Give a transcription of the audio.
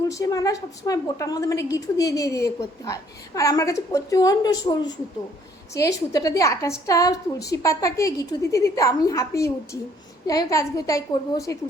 তুলসী মালা সবসময় বোটার মধ্যে মানে গিঠু দিয়ে দিয়ে দিয়ে করতে হয়। আর আমার কাছে প্রচণ্ড সরু সুতো, সেই সুতোটা দিয়ে 28টা তুলসী পাতাকে গিঠু দিতে দিতে আমি হাঁপিয়ে উঠি। যাই হোক, আজকেও তাই করবো। সেই।